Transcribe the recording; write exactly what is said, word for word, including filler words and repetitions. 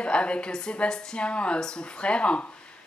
Avec Sébastien, son frère.